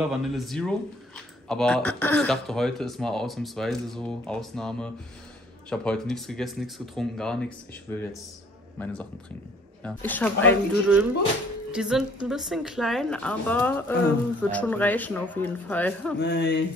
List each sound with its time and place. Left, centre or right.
0.1 s a man's voice: centre
16.2 s speech: left